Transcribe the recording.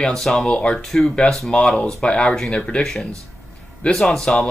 Ensemble our two best models by averaging their predictions. This ensemble